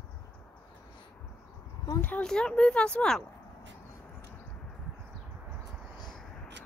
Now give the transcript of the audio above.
What the hell did that move as well?